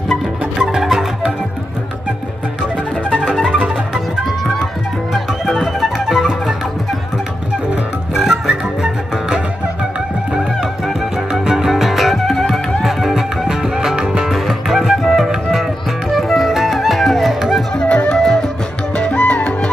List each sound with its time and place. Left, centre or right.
0.6 s music: centre
3.3 s music: centre
5.1 s music: centre
8.1 s music: centre
10.6 s music: centre
15.0 s flute: centre
15.5 s music: centre
17.7 s music: left
18.0 s music: centre
18.9 s music: left